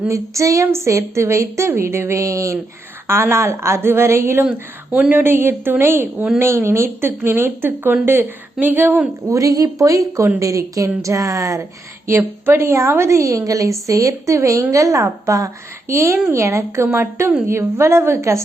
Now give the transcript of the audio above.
நிச்சயம் சேர்த்து வைத்து விடுவேன். ஆனால் அதுவரையிலும் உன்னுடைய துணை உன்னை நினைத்து நினைத்து கொண்டு மிகவும் உருகி போய் கொண்டிருக்கின்றார். எப்படியாவது எங்களை சேர்த்து வைங்கள் அப்பா, ஏன் எனக்கு மட்டும் இவ்வளவு கஷ்டம்?